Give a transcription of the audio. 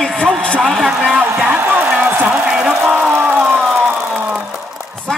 Không sợ thằng nào, chả có nào sợ này đâu có.